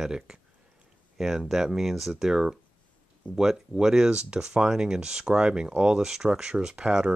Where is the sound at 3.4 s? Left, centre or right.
Centre.